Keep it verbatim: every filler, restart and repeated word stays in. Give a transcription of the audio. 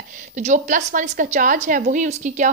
तो जो plus one इसका चार्ज है वही उसकी क्या।